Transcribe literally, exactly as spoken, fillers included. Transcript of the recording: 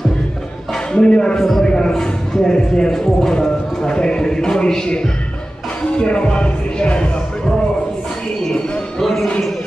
Номинация «Брейкданс пять лет опыта», опять-таки двоечки. В первом паре встречаются Про и Синий против.